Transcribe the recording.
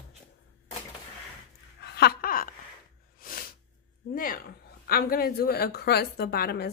Haha. Now, I'm going to do it across the bottom as